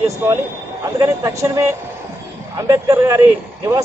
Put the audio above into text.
చేసుకోవాలి. అందుకని తక్షణమే అంబేద్కర్ గారి నివాస.